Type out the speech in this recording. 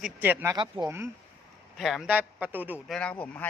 17 นะครับผม แถมได้ประตูดูดด้วยนะครับผมให้